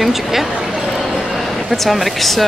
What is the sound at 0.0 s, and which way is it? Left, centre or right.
Speech, centre.